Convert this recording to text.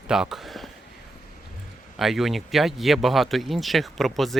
Так. Ioniq 5, є багато інших пропозицій.